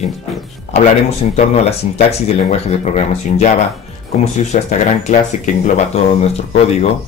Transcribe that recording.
Siguientes videos. Hablaremos en torno a la sintaxis del lenguaje de programación Java, cómo se usa esta gran clase que engloba todo nuestro código.